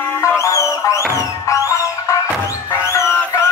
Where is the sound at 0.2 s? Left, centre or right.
Left.